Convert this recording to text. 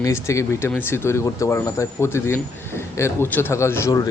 নিজ থেকে vitamin C তৈরি করতে পারে না, তাই প্রতিদিন এর উৎস থাকা জরুরি।